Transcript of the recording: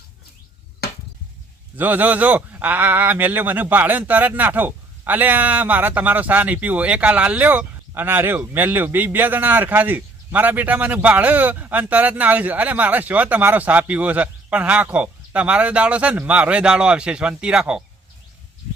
જો જો જો, આ મેલ્યો મને ભાળે ને તરત નાઠો. અલે આ મારા તમારો સા નહીં પીવો. એક આ લાલ લ્યો અને આ રહ્યો મેલ્યો, બે બે જણા હરખા છે. મારા બેટા મને ભાળે અને તરત ના આવે છે. અરે મારા શો તમારો સા પીવો છે? પણ હા ખો, તમારો દાડો છે ને મારો દાડો આવશે, શાંતિ રાખો.